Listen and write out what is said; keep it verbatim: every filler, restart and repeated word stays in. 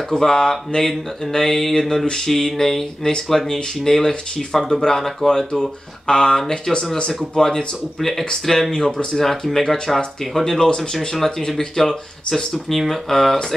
Taková nejjedno, nejjednodušší, nej, nejskladnější, nejlehčí, fakt dobrá na kvalitu a nechtěl jsem zase kupovat něco úplně extrémního, prostě za nějaký mega částky. Hodně dlouho jsem přemýšlel nad tím, že bych chtěl se vstupním, uh, s.